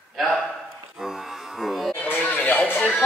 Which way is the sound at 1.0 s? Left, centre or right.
Centre.